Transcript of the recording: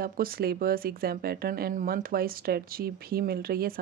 आपको syllabus, exam pattern and month wise strategy भी मिल रही है।